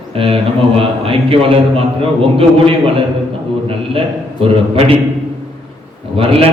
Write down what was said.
நம்ம ஐக்கியம் வளர்றது மாத்திரம் உங்கள் ஊழியம் வளர்றதுக்கு அது ஒரு நல்ல ஒரு படி. வரல.